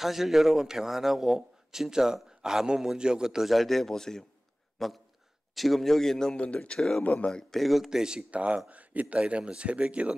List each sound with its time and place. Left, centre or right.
0.0 s a man's voice: centre; by 7.3 s left
7.3 s speech: centre
8.3 s speech: right